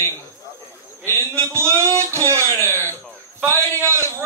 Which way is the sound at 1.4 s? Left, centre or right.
Right.